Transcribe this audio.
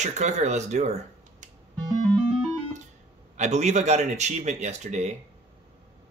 Cooker, let's do her. I believe I got an achievement yesterday.